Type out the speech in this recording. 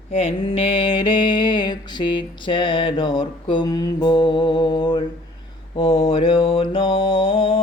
എന്നെ രക്ഷിച്ചതോർക്കുമ്പോൾ ഓരോന്നോ.